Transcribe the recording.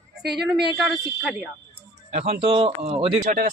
সেই জন্য মেয়েকে আরও শিক্ষা দেওয়া। এখন তো অধিক টাকা।